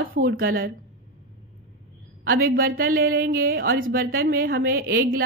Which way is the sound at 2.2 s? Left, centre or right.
Right.